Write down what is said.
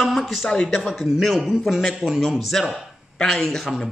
Macky Sall yi def ak néew bu ñu fa nekkoon ñoom zéro temps yi nga xam ne.